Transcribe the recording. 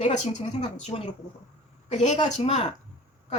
내가 지금 드는 생각은 지원이를 보고서. 그러니까 얘가 정말, 그러니까.